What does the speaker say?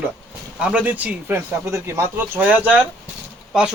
আমরা দিচ্ছি ফ্রেন্ডস আপনাদেরকে মাত্র 6500।